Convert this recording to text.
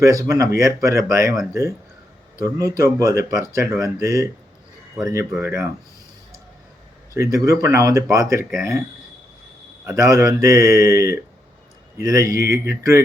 பேசும்போது நம்ம ஏற்படுற பயம் வந்து 99% வந்து குறைஞ்சி போயிடும். ஸோ இந்த குரூப்பை நான் வந்து பார்த்துருக்கேன். அதாவது வந்து இதில் இன்டர்வியூ.